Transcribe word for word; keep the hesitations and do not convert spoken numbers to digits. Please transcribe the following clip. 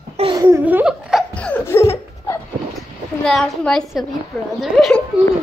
That's my silly brother.